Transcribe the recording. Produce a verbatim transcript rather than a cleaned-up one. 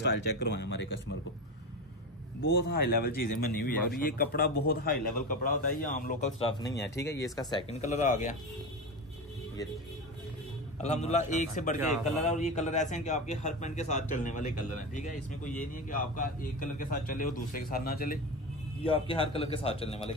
Style check करवाएं हमारे customer को, बहुत हाई लेवल चीजें बनी हुई है। और ये कपड़ा बहुत हाई लेवल कपड़ा होता है, ये आम लोकल स्टफ नहीं है, ठीक है। ये इसका सेकंड कलर आ गया, ये अल्हम्दुलिल्लाह एक से बढ़ के एक कलर है। और ये कलर ऐसे हैं कि आपके हर पैंट के साथ चलने वाले कलर हैं, ठीक है। इसमें कोई ये नहीं है कि आपका एक कलर के साथ चले और दूसरे के साथ ना चले, ये आपके हर कलर के साथ चलने वाले।